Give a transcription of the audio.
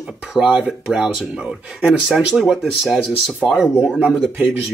A private browsing mode. And essentially what this says is Safari won't remember the pages you